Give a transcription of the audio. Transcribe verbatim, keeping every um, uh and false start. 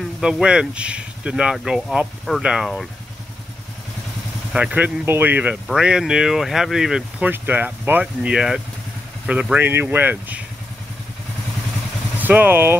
The winch did not go up or down. I couldn't believe it. Brand new, haven't even pushed that button yet for the brand new winch. So